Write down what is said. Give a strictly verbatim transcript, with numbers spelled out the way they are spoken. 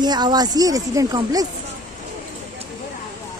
ये आवासीय resident complex.